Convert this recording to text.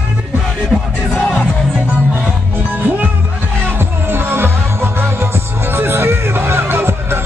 Sisikii bado.